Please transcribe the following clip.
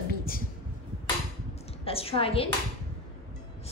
Beat. Let's try again.